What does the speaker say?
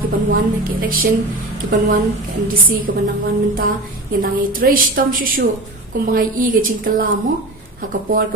Ki banwan ki election ki banwan ke MDC ke banangwan menta nginang i tres tom shushu kumbangai i ke jingkela mo ha ka por.